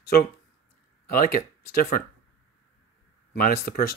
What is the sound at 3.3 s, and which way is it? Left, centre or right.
Speech, left.